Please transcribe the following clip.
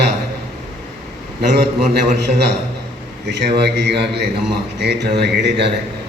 43ನೇ ವರ್ಷದ ವಿಷಯವಾಗಿ ಈಗಾಗಲೇ ನಮ್ಮ ಸ್ನೇಹಿತರೆಲ್ಲ ಹೇಳಿದ್ದಾರೆ.